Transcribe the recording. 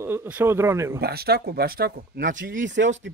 se odronilo. Baš tako, baš tako. Znači i seoski.